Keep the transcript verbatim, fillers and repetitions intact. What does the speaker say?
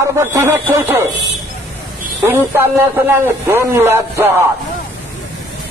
উপর ডিবেট চলছে, international game lab জাহাজ।